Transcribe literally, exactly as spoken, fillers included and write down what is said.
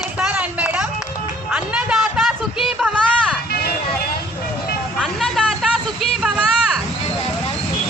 Sir and madam, Annadata Sukhibhava, Annadata Sukhibhava.